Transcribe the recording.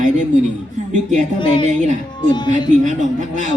ายได้มือนี่ ค่ะ อยู่แก่ทั้งใดแน่นี่ล่ะเอิ่นหาพี่หาน้องทั้งเล่าว